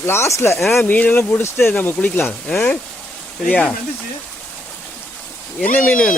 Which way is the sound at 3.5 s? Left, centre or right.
Centre.